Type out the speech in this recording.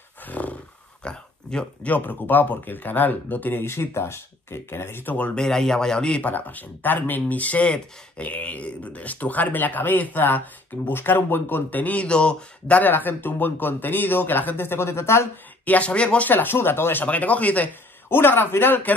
Claro, yo preocupado porque el canal no tiene visitas, que necesito volver ahí a Valladolid para sentarme en mi set, estrujarme la cabeza, buscar un buen contenido, darle a la gente un buen contenido, que la gente esté contenta tal, y a Xavier Bosch se la suda todo eso, porque te coge y dice, una gran final, que